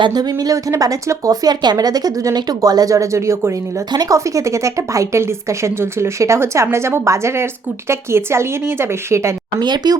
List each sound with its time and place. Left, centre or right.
0.0 s a woman's voice: right
9.6 s speech: right